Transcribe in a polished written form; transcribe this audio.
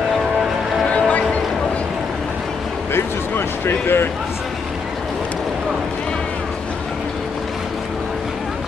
Dave's just going straight there.